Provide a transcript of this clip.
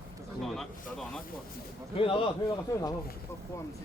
나도 안 할 것 같은데. 저기 나가, 저기 나가, 저기 나가고.